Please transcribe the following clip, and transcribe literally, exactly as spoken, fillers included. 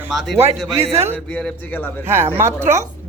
White grizzle. বিআরএফসি ক্লাবের। হ্যাঁ, মাত্র।